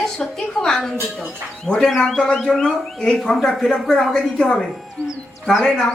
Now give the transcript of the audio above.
সত্যি খুব আনন্দিত। ভোটে নাম তোলার জন্য এই ফর্মটা ফিল আপ করে আমাকে দিতে হবে, তাহলে নাম।